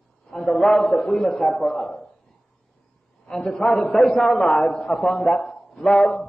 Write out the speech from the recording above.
and the love that we must have for others, and to try to base our lives upon that love.